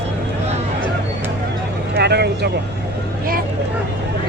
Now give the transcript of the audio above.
ఆటగాడు కూర్చోపో.